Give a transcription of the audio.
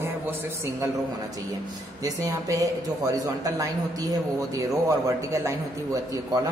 है वो सिर्फ सिंगल रो होना चाहिए। जैसे यहाँ पे जो हॉरिजॉन्टल लाइन होती है वो होती है रो और वर्टिकल लाइन होती है वो होती है कॉलम।